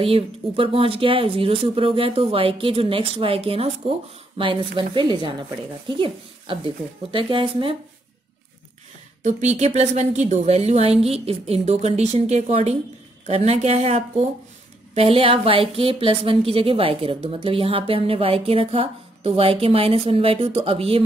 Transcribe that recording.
ये ऊपर पहुंच गया है, 0 से ऊपर हो गया है, तो y के जो नेक्स्ट y के है ना उसको -1 पे ले जाना पड़ेगा। ठीक है, अब देखो होता क्या है इसमें, तो p k plus 1 की दो वैल्यू आएंगी इन दो कंडीशन के अकॉर्डिंग। करना क्या है आपको, पहले आप y के प्लस 1 की जगह y के रख दो, मतलब यहाँ पे हमने y के रखा तो y के -1/2, तो अब ये।